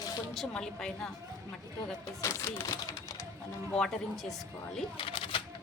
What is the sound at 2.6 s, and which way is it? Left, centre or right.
Speech, left.